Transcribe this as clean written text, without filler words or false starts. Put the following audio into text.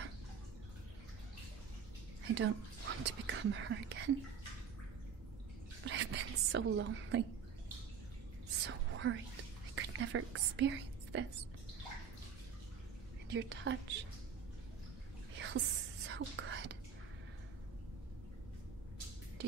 I don't want to become her again. But I've been so lonely, so worried I could never experience this. And your touch feels so good. Do